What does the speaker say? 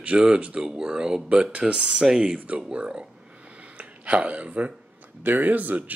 Judge the world, but to save the world. However, there is a